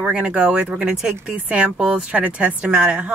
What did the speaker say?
We're gonna go with. We're gonna take these samples, try to test them out at home.